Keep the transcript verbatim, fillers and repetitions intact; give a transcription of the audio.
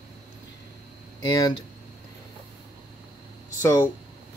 And so